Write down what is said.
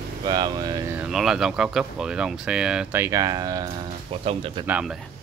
Và nó là dòng cao cấp của cái dòng xe tay ga phổ thông tại Việt Nam này.